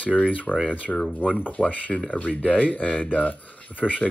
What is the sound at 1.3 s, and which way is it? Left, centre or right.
Speech, left.